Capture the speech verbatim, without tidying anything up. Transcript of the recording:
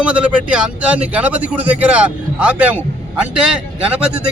మొదలుపెట్టి అంతాన్ని గణపతి గుడి దగ్గర ఆపాము. అంటే గణపతి దగ్గర.